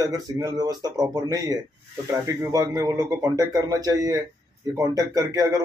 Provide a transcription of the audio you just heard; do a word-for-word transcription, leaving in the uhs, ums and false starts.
अगर सिग्नल व्यवस्था प्रॉपर नहीं है तो ट्रैफिक विभाग में वो लोग को कांटेक्ट करना चाहिए। ये कांटेक्ट करके अगर।